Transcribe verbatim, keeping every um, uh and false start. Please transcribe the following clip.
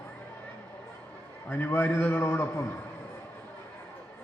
അനിവാര്യതകളോടൊപ്പം.